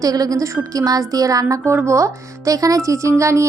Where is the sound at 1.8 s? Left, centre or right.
Right.